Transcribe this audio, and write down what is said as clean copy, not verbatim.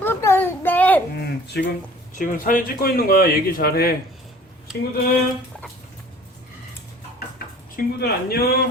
네. 지금 사진 찍고 있는 거야. 얘기 잘해. 친구들. 친구들 안녕.